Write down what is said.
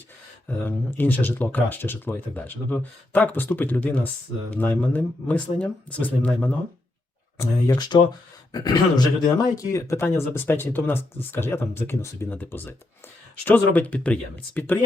інше житло, краще житло і так далі. Тобто так поступить людина з найманим мисленням, з мисленням найманого. Якщо вже людина має ті питання забезпечені, то вона скаже: "Я там закину собі на депозит". Що зробить підприємець? Підприємець